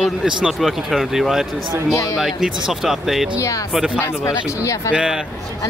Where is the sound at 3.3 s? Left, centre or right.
Left.